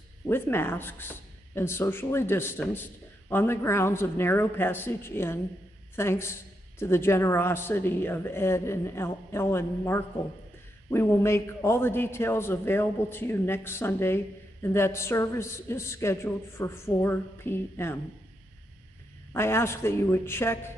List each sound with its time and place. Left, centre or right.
0.3 s a man's voice: centre
19.3 s a man's voice: centre